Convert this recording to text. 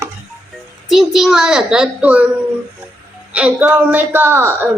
จริงๆ เราอยากได้ตัว Angle ไม่ก็